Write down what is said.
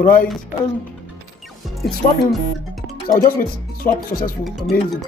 Right, and it's swapping. So I'll just wait, swap successful, amazing.